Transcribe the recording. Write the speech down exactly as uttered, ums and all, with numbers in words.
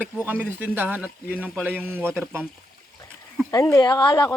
Balik po kami sa tindahan at yun lang pala yung water pump. Hindi, akala ko.